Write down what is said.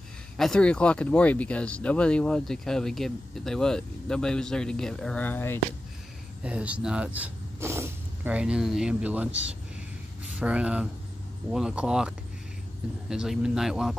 At 3 o'clock in the morning because nobody wanted to come and get, nobody was there to get a ride. It was nuts. Riding in an ambulance from 1 o'clock. It was like midnight, 1 o'clock.